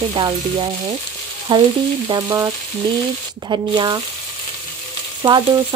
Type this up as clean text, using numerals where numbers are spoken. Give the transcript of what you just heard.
डाल दिया है। हल्दी, नमक, मिर्च, धनिया स्वाद अनुसार।